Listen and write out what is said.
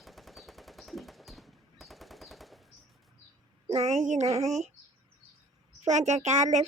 ไหนอยู่ไหน เพื่อนจัดการเลย